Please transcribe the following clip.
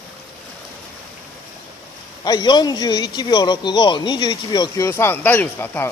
はい、41秒65、21秒93、大丈夫ですか？ターン。